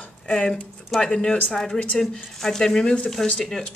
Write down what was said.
like the notes that I'd written. I'd then remove the post-it notes.